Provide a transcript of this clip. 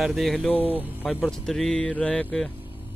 देख लो, फाइबर छतरी रैक।